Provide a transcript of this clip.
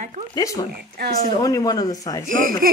This one. This is the only one on the side. It's not on the